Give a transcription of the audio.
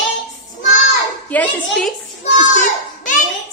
Small. Yes, speak. Small. Speak. Big.